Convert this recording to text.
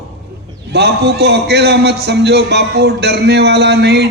बापू को अकेला मत समझो, बापू डरने वाला नहीं.